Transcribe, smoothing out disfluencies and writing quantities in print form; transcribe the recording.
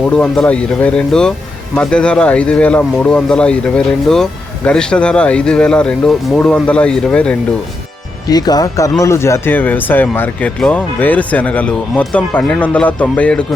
322, మధ్య ధర 5,322, గరిష్ట ధర 5,322. ఇక కర్నూలు జాతీయ వ్యవసాయ మార్కెట్లో వేరుశెనగలు మొత్తం 1297.